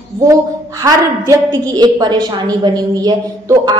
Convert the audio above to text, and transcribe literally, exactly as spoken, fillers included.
वो हर व्यक्ति की एक परेशानी बनी हुई है। तो।